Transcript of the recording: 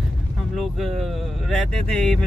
हम लोग रहते थे।